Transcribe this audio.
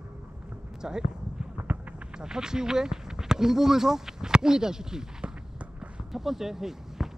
자, 헤이. 자, 터치 이후에 공 보면서 공에 대한 슈팅. 첫 번째, 헤이.